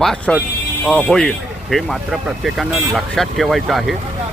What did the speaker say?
सभासद होईल, हे मात्र प्रत्येकानं लक्षात ठेवायचं आहे.